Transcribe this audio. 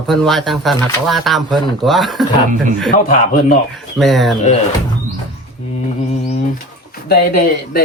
เพิ่นว่าจังซั่นก็ว่าตามเพิ่นตัว ครับเข้าถาเพิ่นเนาะ แม่น เออ ได้